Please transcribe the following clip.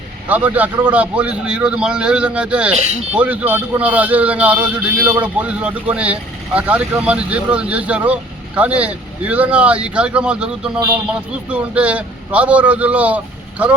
కాబట్టి అక్కడ కూడా పోలీసులు ఈరోజు మనల్ని ఏ విధంగా అయితే పోలీసులు అడ్డుకున్నారో అదేవిధంగా ఆ రోజు ఢిల్లీలో కూడా పోలీసులు అడ్డుకొని ఆ కార్యక్రమాన్ని జయప్రదం చేశారు. కానీ ఈ విధంగా ఈ కార్యక్రమాలు జరుగుతుండడం మనం చూస్తూ ఉంటే రాబో రోజుల్లో.